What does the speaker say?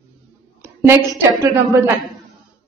Next, chapter number 9.